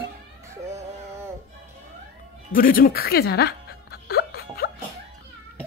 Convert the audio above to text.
물을 주면 크게 자라?